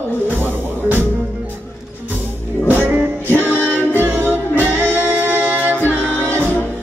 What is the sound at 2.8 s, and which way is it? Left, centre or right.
Music, right.